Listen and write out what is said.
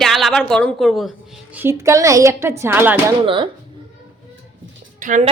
ডাল আবার গরম করব। শীতকাল না, এই একটা জ্বালা জানো না, ঠান্ডা।